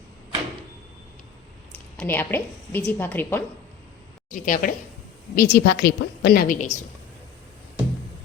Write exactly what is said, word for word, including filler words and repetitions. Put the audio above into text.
અને આપણે બીજી ભાખરી પણ રીતે આપણે બીજી ભાખરી પણ બનાવી લઈશું.